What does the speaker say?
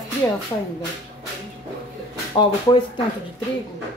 Criança ainda. Ó, vou pôr esse tanto de trigo.